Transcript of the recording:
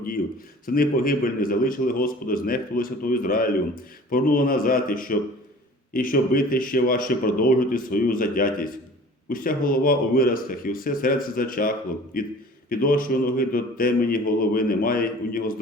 Дів. Сини погибельні залишили Господа, знехтували святого Ізраїлю, повернули назад, і щоб бити ще важче продовжити свою затятість. Уся голова у виразках, і все серце зачахло, від підошви ноги до темені голови немає у нього.